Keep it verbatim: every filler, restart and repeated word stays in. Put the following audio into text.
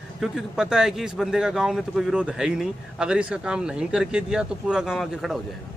क्योंकि पता है कि इस बंदे का गांव में तो कोई विरोध है ही नहीं, अगर इसका काम नहीं करके दिया तो पूरा गांव आके खड़ा हो जाएगा।